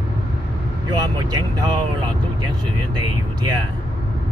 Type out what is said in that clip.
Yuav mus ceev dhau los tub ceev xwm yuav ntes yus thiab.